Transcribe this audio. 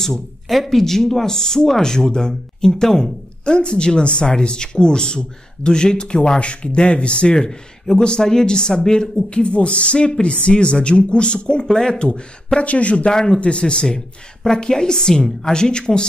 É pedindo a sua ajuda. Então, antes de lançar este curso, do jeito que eu acho que deve ser, eu gostaria de saber o que você precisa de um curso completo para te ajudar no TCC, para que aí sim a gente consiga